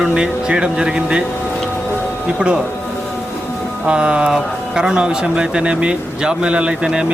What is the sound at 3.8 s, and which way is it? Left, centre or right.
Speech, centre.